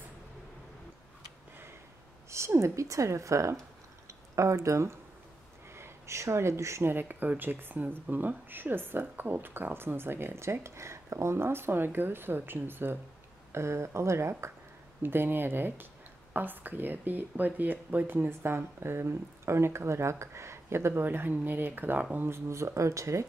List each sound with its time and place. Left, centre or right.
2.2 s a woman's voice: right
6.9 s speech: right
13.5 s speech: right
15.0 s speech: right
21.0 s speech: right
22.5 s a woman's voice: right